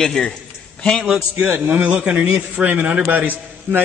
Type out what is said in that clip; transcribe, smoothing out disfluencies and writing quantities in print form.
Get here. Paint looks good, and when we look underneath frame and underbodies, nice.